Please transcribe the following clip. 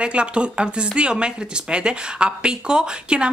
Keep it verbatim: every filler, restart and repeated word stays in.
καρέκλα από, το, από τις δύο μέχρι τις πέντε, αποίκο και να